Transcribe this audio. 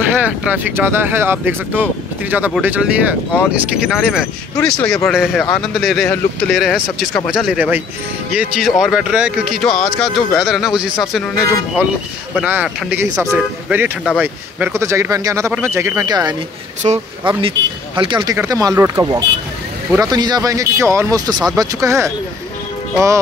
है, ट्रैफिक ज़्यादा है, आप देख सकते हो कितनी ज़्यादा बोर्डें चल रही है। और इसके किनारे में टूरिस्ट लगे पड़े हैं, आनंद ले रहे हैं, लुत्फ़ ले रहे हैं, सब चीज़ का मज़ा ले रहे हैं भाई। ये चीज़ और बेटर है क्योंकि जो आज का जो वेदर है ना, उस हिसाब से उन्होंने जो माहौल बनाया है ठंड के हिसाब से, वेरी ठंडा भाई। मेरे को तो जैकेट पहन के आना था पर मैं जैकेट पहन के आया नहीं। सो अब हल्के हल्के करते माल रोड का वॉक, पूरा तो नहीं जा पाएंगे क्योंकि ऑलमोस्ट 7 बज चुका है।